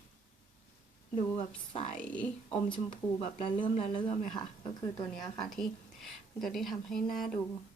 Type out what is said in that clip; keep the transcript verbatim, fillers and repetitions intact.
ดูแบบใส อมชมพูแบบละเลื่อมละเลื่อมเลยค่ะ ก็คือตัวนี้ค่ะที่เป็นตัวที่ทำให้หน้าดู